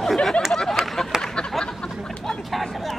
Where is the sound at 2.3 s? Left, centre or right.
Centre.